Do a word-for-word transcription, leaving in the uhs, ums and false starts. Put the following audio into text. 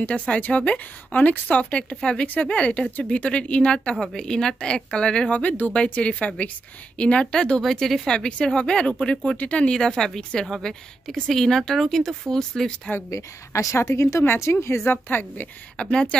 তিনটা সাইজ হবে, অনেক সফট একটা ফ্যাব্রিক্স হবে। আর এটা হচ্ছে ভিতরের ইনারটা হবে, ইনারটা এক কালারের হবে, Dubai cherry fabrics. ইনারটা Dubai cherry ফ্যাব্রিক্সের হবে, আর উপরের কোটিটা নিদা ফ্যাব্রিক্সের হবে, ঠিক আছে। ইনারটারও কিন্তু ফুল স্লিভস থাকবে, আর সাথে কিন্তু ম্যাচিং হিজাব থাকবে। আপনার।